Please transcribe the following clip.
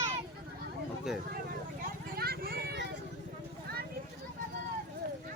ওকে।